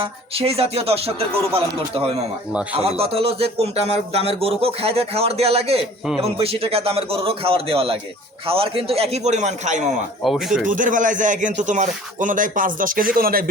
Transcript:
সেই জাতীয় দর্শকদের গরু পালন করতে হবে মামা। মাশাআল্লাহ। আমার কথা হলো যে কম দামের গরুকেও খাইতে খাবার দেওয়া লাগে এবং বেশি টাকা দামের গরুরও খাবার দেওয়া লাগে। খাবার কিন্তু একই পরিমাণ খাই মামা, কিন্তু দুধের বেলায় যায় কিন্তু তোমার কোনোটাই 5-10 কেজি, কোনোটাই।